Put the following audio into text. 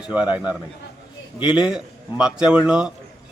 शिवाय राहणार नाही. गेले मागच्या वेळनं.